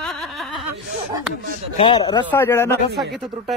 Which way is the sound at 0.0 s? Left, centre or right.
Centre.